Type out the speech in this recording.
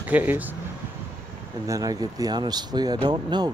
Case. And then I get the honestly, I don't know.